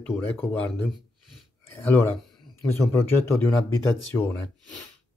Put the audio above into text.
Ecco, guardi. Allora, questo è un progetto di un'abitazione.